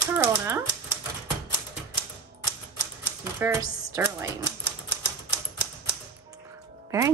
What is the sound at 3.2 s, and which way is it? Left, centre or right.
Speech, centre.